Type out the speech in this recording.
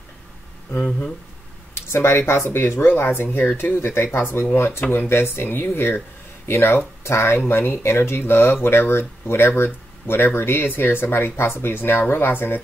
Somebody possibly is realizing here too that they possibly want to invest in you here. You know, time, money, energy, love, whatever it is here. Somebody possibly is now realizing that.